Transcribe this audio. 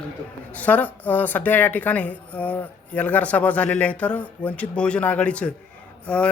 Sir, सध्या या ठिकाणी एल्गार सभा झालेली आहे, तर वंचित बहुजन आघाडीचं.